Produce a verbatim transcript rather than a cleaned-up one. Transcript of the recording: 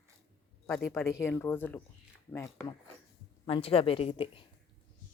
పది పదిహేను రోజులు మ్యాక్సిమం మంచిగా పెరిగితే.